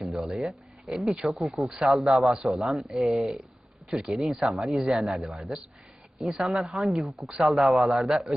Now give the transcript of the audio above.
Şimdi olayı. Birçok hukuksal davası olan Türkiye'de insan var, izleyenler de vardır. İnsanlar hangi hukuksal davalarda